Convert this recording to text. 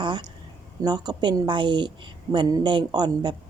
เนาะก็เป็นใบเหมือนแดงอ่อนแบบ